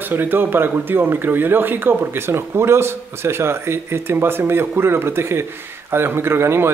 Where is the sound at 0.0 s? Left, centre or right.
Right.